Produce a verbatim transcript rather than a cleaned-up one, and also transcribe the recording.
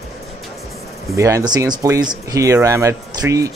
Behind the scenes, please. Here I am at three.